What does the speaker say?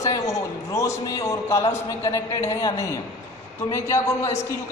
है वो रोज में और कॉलम्स में कनेक्टेड है या नहीं है। तो मैं क्या करूँगा, इसकी जो